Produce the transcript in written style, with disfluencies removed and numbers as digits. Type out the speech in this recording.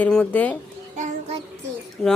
এর মধ্যে রং করছি।